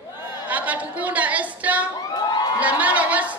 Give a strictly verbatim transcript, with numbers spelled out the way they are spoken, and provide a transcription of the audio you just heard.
Akatukunda Esther, Lamaro West.